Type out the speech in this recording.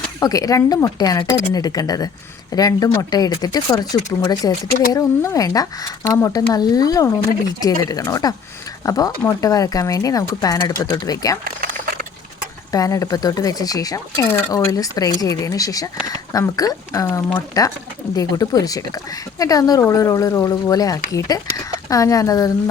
Okay, 2 മുട്ടയാണ് കേട്ടോ ഇതിനെടുക്കേണ്ടത്. 2 മുട്ട എടുത്തിട്ട് കുറച്ച് ഉപ്പും കൂടെ ചേർത്തിട്ട് വേറെ ഒന്നും വേണ്ട, ആ മുട്ട നല്ലോണം ഒന്ന് ബീറ്റ് ചെയ്തെടുക്കണം കേട്ടോ. അപ്പോൾ മുട്ട വറക്കാൻ വേണ്ടി നമുക്ക് പാൻ അടുപ്പത്തോട്ട് വെക്കാം. പാൻ അടുപ്പത്തോട്ട് വെച്ച ശേഷം ഓയിൽ സ്പ്രേ ചെയ്തതിന് ശേഷം നമുക്ക് മുട്ട ഇതേക്കൂട്ട് പൊരിച്ചെടുക്കാം. എന്നിട്ട് അന്ന് role role role പോലെ ആക്കിയിട്ട് ഞാനതൊന്ന്